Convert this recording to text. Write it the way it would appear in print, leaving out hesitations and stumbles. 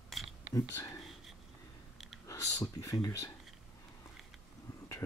Oops. Slippy fingers. Try.